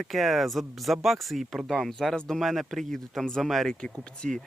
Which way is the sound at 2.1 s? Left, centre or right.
Centre.